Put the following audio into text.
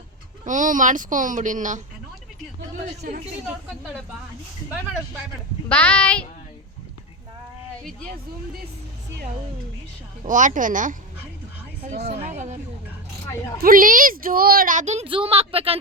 ಹ್ಞೂ, ಮಾಡಿಸ್ಕೊಂಬಿಡಿನ್ನ. Bye. Vidya, zoom this, see. What one? Please dude, ಅದನ್ನ zoom ಹಾಕ್ಬೇಕಂತ.